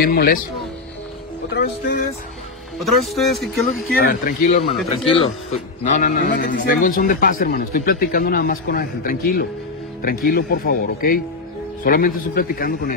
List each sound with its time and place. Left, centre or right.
0.0 s a man's voice: left
1.5 s a man's voice: left
2.8 s a man's voice: centre
4.0 s a man's voice: left
4.9 s a man's voice: left